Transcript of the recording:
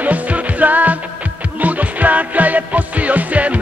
Srca, ludog straha je posio sjeme.